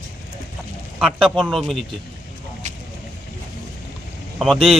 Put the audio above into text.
8টা 15 মিনিটে আমাদের।